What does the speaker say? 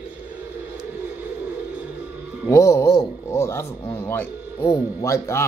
Whoa, oh, that's one white. Oh, wiped out.